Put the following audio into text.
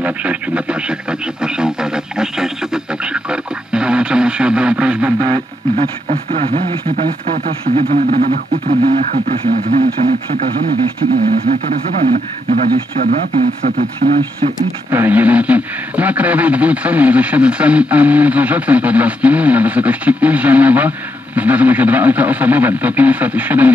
Na przejściu dla pieszych, także proszę uważać. Na szczęście bez większych korków. Dołączamy się do prośby, by być ostrożnym. Jeśli Państwo też wiedzą o drogowych utrudnieniach, prosimy dzwonić, a my przekażemy wieści innym zmotoryzowanym. 22 513 i 4 jedynki. Na krajowej dwójce między Siedlcami a Międzyrzecem Podlaskim na wysokości Ujrzanowa zderzyły się dwa auta osobowe. To 507.